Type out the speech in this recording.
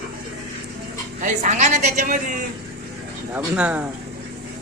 काही सांगा ना त्याच्यामध्ये. थांब ना.